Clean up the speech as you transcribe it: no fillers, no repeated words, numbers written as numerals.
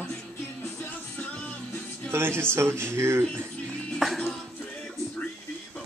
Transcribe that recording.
That makes it so cute.